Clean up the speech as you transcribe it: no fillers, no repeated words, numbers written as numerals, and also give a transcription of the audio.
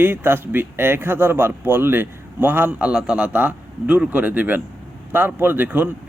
এই তাসবিহ 1000 বার পড়লে মহান আল্লাহ তাআলা তা দূর করে দিবেন। তারপর দেখুন।